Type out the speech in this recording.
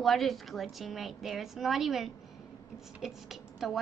Water's glitching right there. It's not even, it's the water.